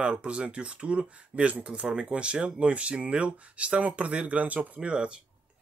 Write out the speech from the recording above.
O presente e o futuro, mesmo que de forma inconsciente, não investindo nele, estão a perder grandes oportunidades.